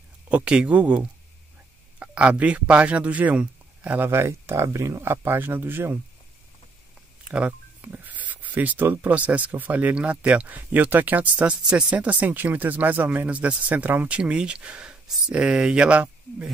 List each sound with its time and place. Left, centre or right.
0.3 s speech: right
4.0 s speech: right
5.0 s speech: right
7.2 s a sound: right
9.1 s speech: right
9.9 s speech: right